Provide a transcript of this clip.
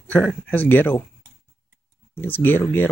That's ghetto. That's ghetto, ghetto.